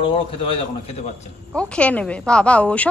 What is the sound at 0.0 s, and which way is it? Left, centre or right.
Speech, centre.